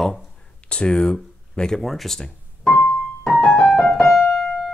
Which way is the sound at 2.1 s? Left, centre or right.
Centre.